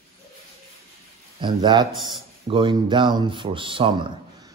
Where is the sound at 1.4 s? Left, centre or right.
Centre.